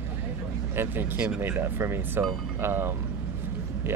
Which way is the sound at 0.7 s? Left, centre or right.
Right.